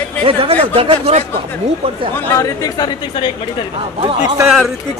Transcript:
ये जगह जगह थोड़ा मुंह पर से। ऋतिक सर, ऋतिक सर एक मिनट इधर। ऋतिक सर, ऋतिक।